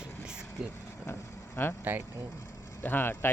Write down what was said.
हां. टायटल. हां.